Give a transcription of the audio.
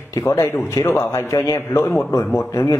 Thì có đầy đủ chế độ bảo hành cho anh em, lỗi một đổi một nếu như.